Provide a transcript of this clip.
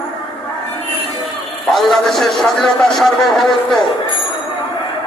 বাংলাদেশের স্বাধীনতা সার্বভৌমত্ব।